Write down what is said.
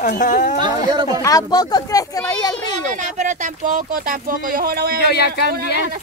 ¿A poco crees que va a ir al río? No, no, pero tampoco, tampoco. Yo solo voy a Yo ya cambié.